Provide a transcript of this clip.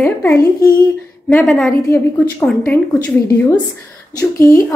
पहले कि मैं बना रही थी अभी कुछ कंटेंट, कुछ वीडियोस जो कि